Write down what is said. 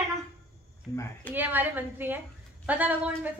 ये हमारे मंत्री हैं, पता लगो इनमें।